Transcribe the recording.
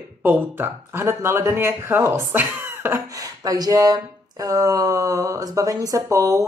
Pouta. A hned na leden je chaos. Takže zbavení se pout.